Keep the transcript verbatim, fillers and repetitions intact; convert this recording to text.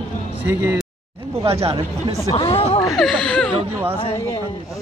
세계 행복하지 않을 뻔했어요. 여기 와서 행복합니다.